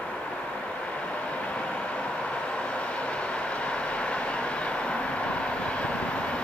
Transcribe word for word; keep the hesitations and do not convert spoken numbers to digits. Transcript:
(no speech)